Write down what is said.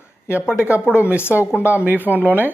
ఎప్పటికప్పుడు మిస్ అవ్వకుండా మీ ఫోన్లోనే.